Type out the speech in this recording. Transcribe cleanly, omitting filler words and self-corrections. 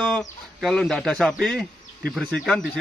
Kalau tidak ada sapi dibersihkan.